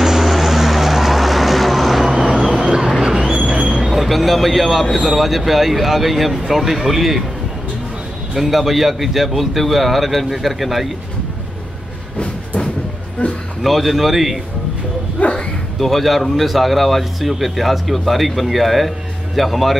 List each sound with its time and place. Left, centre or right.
0.0 s vehicle: centre
3.1 s a sound: centre
3.8 s a sound: centre
4.9 s speech: centre
8.4 s speech: centre
13.2 s a man's voice: left
13.6 s speech: centre
15.2 s speech: left
15.8 s speech: centre